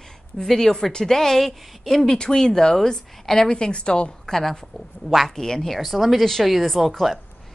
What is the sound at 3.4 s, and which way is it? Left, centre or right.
Speech, left.